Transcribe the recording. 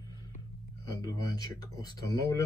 Одуванчик установлен.